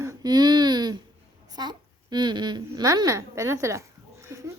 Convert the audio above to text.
Sən? Mən mi? Mənə sıra.